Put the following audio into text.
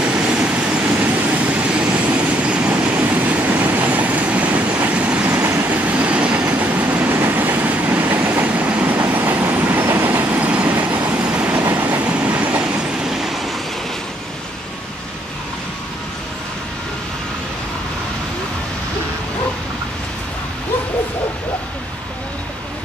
(no speech)